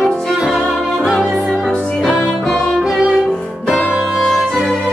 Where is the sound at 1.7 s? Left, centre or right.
Centre.